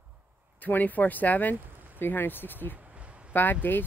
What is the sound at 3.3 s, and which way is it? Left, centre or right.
Speech, left.